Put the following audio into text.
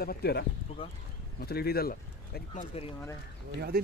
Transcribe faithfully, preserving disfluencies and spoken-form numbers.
ಪತ್ತುವೇರ ಮೊಸಳೆ ಹಿಡಿದಲ್ಲ. ಅದೇ.